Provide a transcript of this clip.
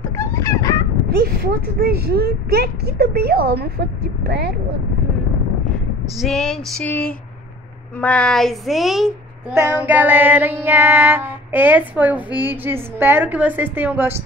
Galera, tem foto da gente. Tem aqui também, ó, uma foto de pérola. Gente, mas então, galerinha, esse foi o vídeo. Espero que vocês tenham gostado.